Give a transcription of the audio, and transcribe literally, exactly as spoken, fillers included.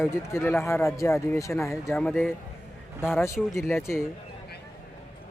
आयोजित केलेला हा राज्य अधिवेशन आहे, ज्यामध्ये धाराशिव जिल्ह्याचे.